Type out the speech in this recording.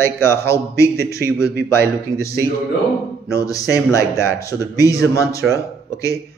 Like how big the tree will be by looking the seed? You don't know? No, the same like that. So the Beeja mantra, okay,